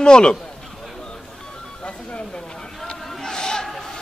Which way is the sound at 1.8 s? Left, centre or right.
Left.